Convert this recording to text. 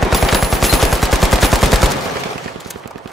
(no speech)